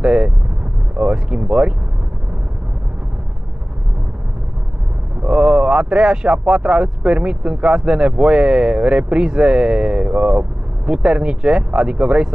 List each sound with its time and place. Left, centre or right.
0.0 s vehicle: centre
5.2 s speech: centre